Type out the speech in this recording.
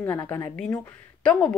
Nganaka na bino ntongo.